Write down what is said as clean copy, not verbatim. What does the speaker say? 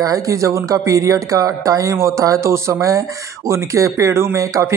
है कि जब उनका पीरियड का टाइम होता है तो उस समय उनके पेड़ों में काफ़ी।